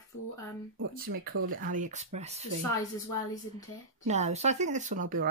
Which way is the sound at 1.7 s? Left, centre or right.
Centre.